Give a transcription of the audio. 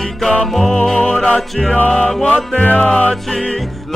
Ika morachi auateachi.